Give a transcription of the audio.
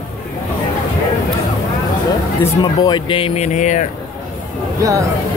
This is my boy Damien here. Yeah.